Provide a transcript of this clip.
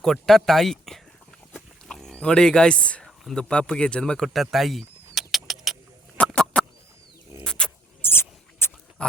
ಕೊಟ್ಟ ತಾಯಿ ನೋಡಿ ಗಾಯ್ಸ್, ಒಂದು ಪಾಪುಗೆ ಜನ್ಮ ಕೊಟ್ಟ ತಾಯಿ.